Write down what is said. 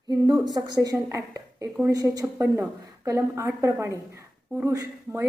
Hindu succession act 1956 कलम 8 प्रमाणे पुरुष मयत.